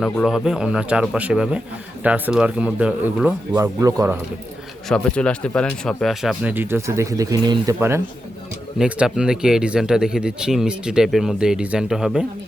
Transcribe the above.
ওড়নাগুলো হবে, ওনার চারপাশে এভাবে টার্সেল ওয়ার্কের মধ্যে এগুলো ওয়ার্কগুলো করা হবে। শপে চলে আসতে পারেন, শপে আসে আপনি ডিটেলসে দেখে দেখে নিয়ে নিতে পারেন। নেক্সট আপনাদেরকে এই ডিজাইনটা দেখিয়ে দিচ্ছি, মিষ্টি টাইপের মধ্যে এই ডিজাইনটা হবে।